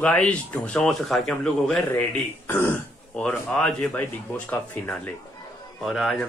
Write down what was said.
Guys dosa वोसा खा के हम लोग हो गए रेडी और आज है भाई बिग बॉस का फिनाले और आज हम।